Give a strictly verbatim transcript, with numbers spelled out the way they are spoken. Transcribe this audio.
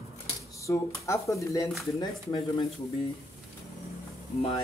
So after the length, the next measurement will be my